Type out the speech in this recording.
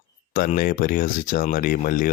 തന്നെ പരിഹസിച്ച നടി മല്ലിക.